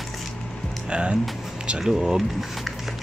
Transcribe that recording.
Yan, sa loob.